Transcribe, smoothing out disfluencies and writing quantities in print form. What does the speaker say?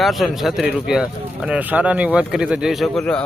436 રૂપિયા. અને સારાની વાત કરીએ તો જોઈ શકો છો.